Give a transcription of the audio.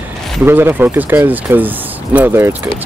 If it goes out of focus, guys, it's because, no, there, it's good.